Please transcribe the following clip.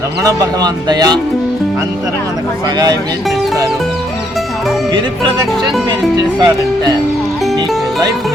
రమణ భగవాన్ దయ, అందరూ మనకు సహాయమే చేస్తారు. గిరి ప్రదక్షిణ మీరు చేశారంటే మీకు లైఫ్.